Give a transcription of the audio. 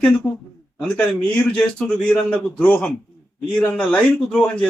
ఎందుకు? అందుకని మీరు చేస్తున్న వీరన్నకు ద్రోహం, వీరన్న లైన్ కు ద్రోహం.